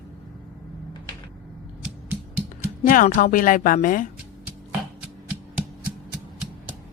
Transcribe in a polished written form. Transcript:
ညက်အောင်ထောင်းပေးလိုက်ပါမယ်။